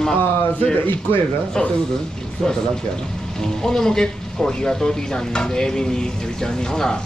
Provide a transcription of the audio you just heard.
ああ、それで一個やから。そういうことね。そうやったら楽やな。ほんでも結構火が通ってきたんで、エビちゃんにほな。